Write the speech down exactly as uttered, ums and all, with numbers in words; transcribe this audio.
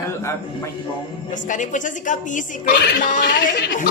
At Mighty Bong. Tapos kani po siya si Kapisi, Great Life.